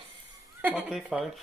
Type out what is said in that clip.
Okay, fine.